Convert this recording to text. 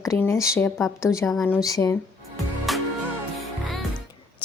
ચકરીને shape આપતું જવાનું છે.